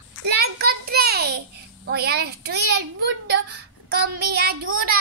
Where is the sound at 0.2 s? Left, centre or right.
Right.